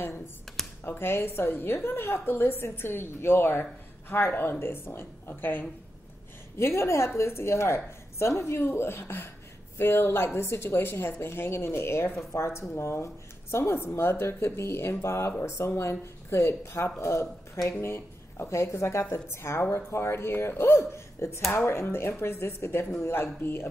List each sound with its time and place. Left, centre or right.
0.8 s a woman's voice: left
6.6 s a woman's voice: left